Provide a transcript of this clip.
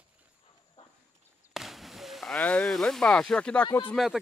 Aí, lá embaixo. Aqui dá quantos metros?